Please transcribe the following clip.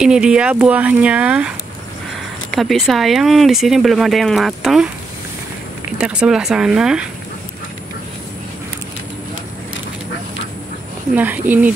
Ini dia buahnya. Tapi sayang di sini belum ada yang matang. Kita ke sebelah sana. Nah, ini.